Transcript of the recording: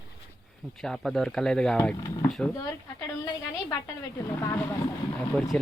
చేప దొరకలేదు కావచ్చు. అక్కడ ఉన్నది కానీ బట్టలు పెట్టి ఉన్నాయి, బాగా బట్టలు. కుర్చీలో.